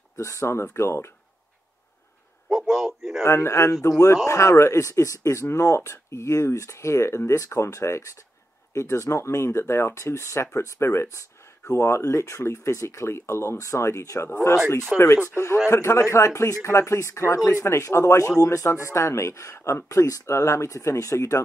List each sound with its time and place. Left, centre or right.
0.1 s speech: left
2.5 s a sound: centre
3.3 s speech: left
14.9 s speech: centre
15.3 s speech: left